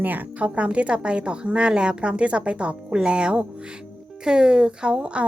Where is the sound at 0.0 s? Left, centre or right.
Right.